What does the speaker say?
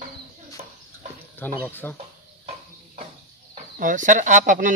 थाना बक्सा। और सर आप अपना